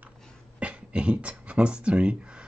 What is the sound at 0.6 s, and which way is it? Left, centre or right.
Speech, right.